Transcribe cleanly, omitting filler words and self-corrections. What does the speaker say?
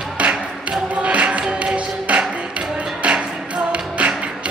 Don't want isolation, but the girl it makes me cold.